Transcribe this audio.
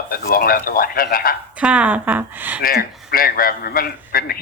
แต่ดวงแล้วแต่วาสนา ค่ะค่ะ เลขแบบนี้มันเป็น